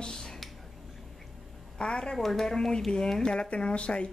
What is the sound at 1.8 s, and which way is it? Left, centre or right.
Speech, left.